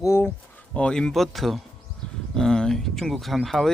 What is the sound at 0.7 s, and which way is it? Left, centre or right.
Speech, centre.